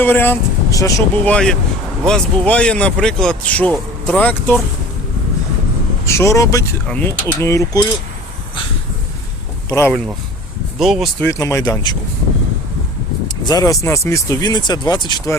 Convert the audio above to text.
Варіант, ще що буває? У вас буває, наприклад, що трактор що робить? А ну, одною рукою. Правильно, довго стоїть на майданчику. Зараз у нас місто Вінниця, 24.